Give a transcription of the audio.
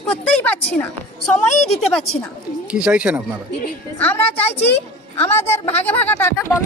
করতেই পারছি না, সময়ই দিতে পারছি না। কি চাইছেন আপনারা? আমরা চাইছি আমাদের ভাগে ভাগা টাকা বন্ধ।